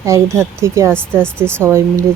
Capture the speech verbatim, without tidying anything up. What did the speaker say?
এক ধার থেকে আস্তে আস্তে সবাই মিলে।